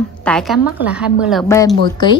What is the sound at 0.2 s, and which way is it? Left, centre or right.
A woman's voice, centre.